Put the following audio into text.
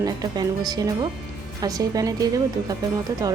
একটা প্যান বসিয়ে নেব, আর সেই প্যানে দিয়ে দেবো 2 কাপের মতো।